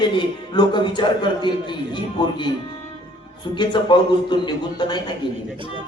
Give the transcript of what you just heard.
गेली, लोक विचार करतील की ही पोरगी चुकीचं पाऊल उचलून निघून तर नाही ना गेली.